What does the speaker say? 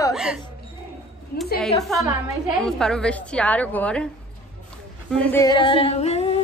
Não sei o que eu falar, mas é isso. Vamos para o vestiário agora.